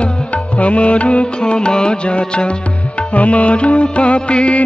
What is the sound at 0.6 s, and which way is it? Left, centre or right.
Music, left.